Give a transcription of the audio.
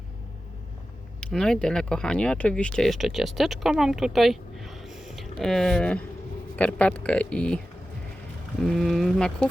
No i tyle, kochani. Oczywiście jeszcze ciasteczko mam tutaj. Karpatkę i makówkę.